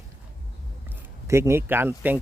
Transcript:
เทคนิคการแต่ง